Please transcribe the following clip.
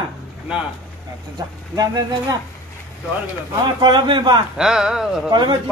ना। अच्छा, जा, जा, जा, जा, जा। আমার কলমে বা। হ্যাঁ, হ্যাঁ। কলমে।